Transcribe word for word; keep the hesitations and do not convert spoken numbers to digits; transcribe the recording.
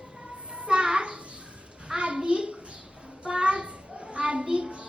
सात अधिक पाच अधिक.